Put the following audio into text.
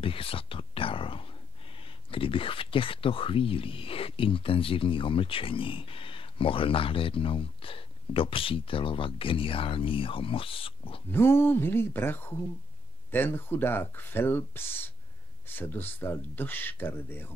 Bych za to dal, kdybych v těchto chvílích intenzivního mlčení mohl nahlédnout do přítelova geniálního mozku. No, milý brachu, ten chudák Phelps se dostal do škaredého.